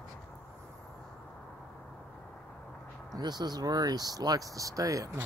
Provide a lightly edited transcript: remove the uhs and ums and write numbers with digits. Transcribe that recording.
This is where he likes to stay at night.